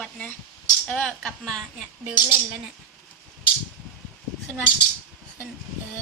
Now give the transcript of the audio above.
นะ แล้วก็กลับมาเนี่ยเดินเล่นแล้วเนี่ย ขึ้นมา ขึ้น เอ